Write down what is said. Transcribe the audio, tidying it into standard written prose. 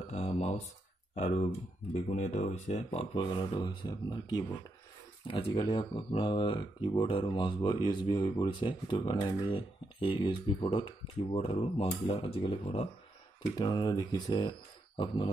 Mouse আৰু বেগুনীয়াটো হৈছে, purple কালাৰটো হৈছে আপোনাৰ কীবৰ্ড। আজিকালি আপোনাৰ কীবৰ্ড আৰু মাউচবোৰ USB হৈ পৰিছে। সেইটো কাৰণে আমি এই USB পৰ্টত কীবৰ্ড আৰু মাউচবিলাক আজিকালি ভৰাওঁ। ঠিক তেনেদৰে দেখিছে আপোনালোকে।